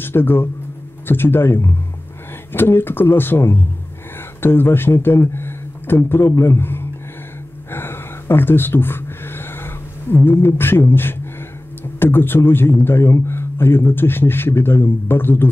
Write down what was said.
Tego, co ci dają. I to nie tylko dla Soni. To jest właśnie ten problem artystów. Nie umieją przyjąć tego, co ludzie im dają, a jednocześnie z siebie dają bardzo dużo.